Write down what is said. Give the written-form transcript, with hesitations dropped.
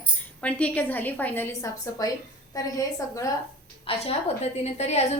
पण ठीक आहे, झाली फायनली साफसफाई. तर हे सगळं अशा पद्धतीने तरी अजून.